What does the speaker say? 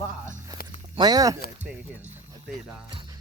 ไหมอะ ไอ้เต้เห็นไอ้เต้ด่า